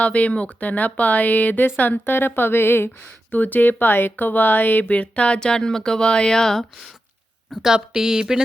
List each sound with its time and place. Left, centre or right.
0.0 s a woman's voice: left
3.3 s speech: left; by 6.7 s centre
7.5 s speech: centre